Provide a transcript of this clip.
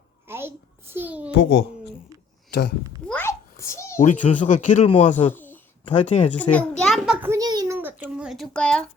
화이팅. 보고. 자, 화이팅. 우리 준수가 기를 모아서 파이팅 해주세요. 근데 우리 아빠 근육 있는 것 좀 보여줄까요?